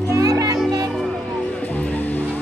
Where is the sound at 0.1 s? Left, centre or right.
Right.